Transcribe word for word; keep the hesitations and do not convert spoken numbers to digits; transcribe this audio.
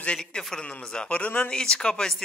Özellikle fırınımıza. Fırının iç kapasitesi